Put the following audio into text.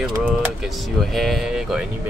Mirror, you can see your hair, got any.